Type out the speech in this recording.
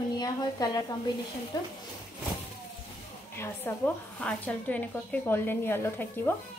ধুনীয়া হয় কালাৰ কম্বিনেশ্যনটো। চাব, আঁচলটো এনেকুৱাকৈ গল্ডেন য়েল্ল' থাকিব।